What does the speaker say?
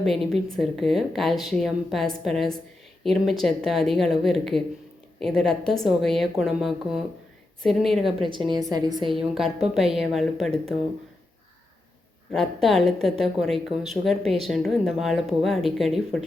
Benefits இருக்குது. Calcium, phosphorus, இரும்புச்சத்து அதிக அளவு இருக்குது. இது ரத்த சோகையை குணமாக்கும், சிறுநீரக பிரச்சனையை சரி செய்யும், கர்ப்பப்பையை வலுப்படுத்தும், ரத்த அழுத்தத்தை குறைக்கும். சுகர் பேஷண்ட்டும் இந்த வாழைப்பூவை அடிக்கடி ஃபுட்.